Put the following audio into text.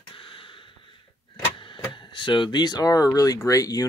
So these are a really great unit.